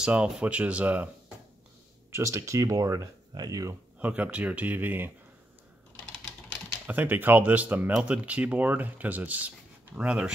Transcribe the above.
Itself, which is just a keyboard that you hook up to your TV. I think they called this the melted keyboard because it's rather